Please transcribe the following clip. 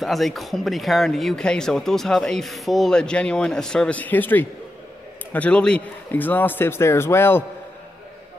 As a company car in the UK, so it does have a full genuine service history. Got your lovely exhaust tips there as well.